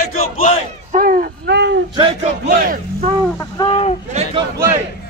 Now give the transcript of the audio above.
Jacob Blake! Say his name! Jacob Blake! Say his name! Jacob Blake!